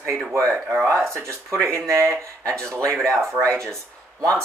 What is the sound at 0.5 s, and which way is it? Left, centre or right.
Speech, right.